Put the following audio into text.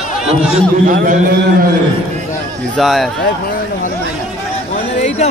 Desire.